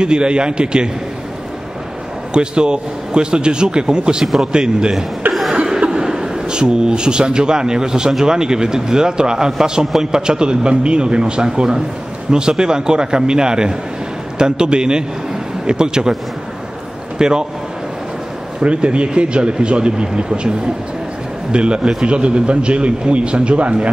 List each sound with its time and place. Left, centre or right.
0.0 s a man's voice: right
2.3 s a man's voice: right
17.2 s a man's voice: centre
18.6 s a man's voice: right